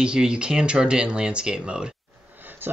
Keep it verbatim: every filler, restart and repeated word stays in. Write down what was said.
Here you can charge it in landscape mode. So.